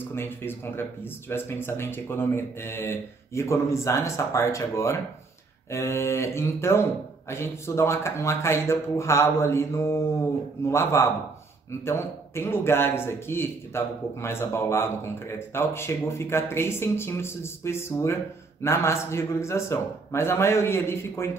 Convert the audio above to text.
Quando a gente fez o contrapiso, se tivesse pensado a gente ia economizar nessa parte agora. Então, a gente precisou dar uma caída pro ralo ali no lavabo. Então, tem lugares aqui, que estava um pouco mais abaulado o concreto e tal, que chegou a ficar 3 centímetros de espessura na massa de regularização. Mas a maioria ali ficou em